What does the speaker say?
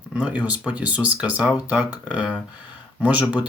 Ну і Господь Ісус сказав, так, може бути.